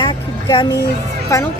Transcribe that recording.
Gummies funnel.